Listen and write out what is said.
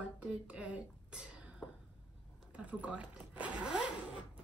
Got it at, I forgot.